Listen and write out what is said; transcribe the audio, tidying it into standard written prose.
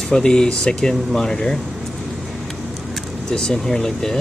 For the second monitor, put this in here like this.